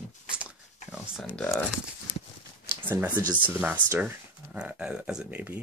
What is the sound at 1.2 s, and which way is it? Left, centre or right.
Speech, centre.